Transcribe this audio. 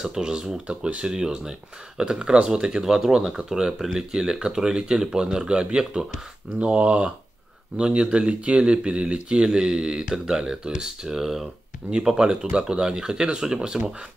Тоже звук такой серьезный. Это как раз вот эти два дрона, которые прилетели, которые летели по энергообъекту, но не долетели, перелетели и так далее. То есть не попали туда, куда они хотели, судя по всему.